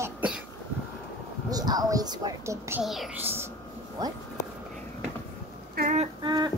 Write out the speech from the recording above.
We always work in pairs. What?